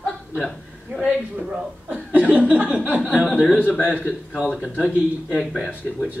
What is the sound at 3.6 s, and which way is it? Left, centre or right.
Speech, left.